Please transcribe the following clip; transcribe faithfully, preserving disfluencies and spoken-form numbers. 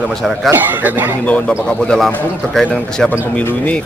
Masyarakat terkait dengan himbauan Bapak Kapolda Lampung terkait dengan kesiapan pemilu ini.